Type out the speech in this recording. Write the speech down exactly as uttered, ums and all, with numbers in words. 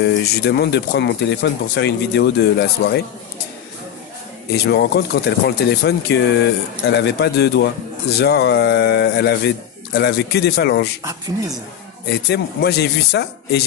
Euh, je lui demande de prendre mon téléphone pour faire une vidéo de la soirée. Et je me rends compte quand elle prend le téléphone que elle avait pas de doigts. Genre, euh, elle avait, elle avait que des phalanges. Ah punaise. Et tu sais, moi j'ai vu ça et